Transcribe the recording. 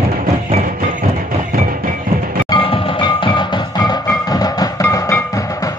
(no speech)